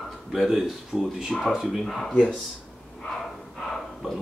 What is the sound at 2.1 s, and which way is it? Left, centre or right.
Speech, centre.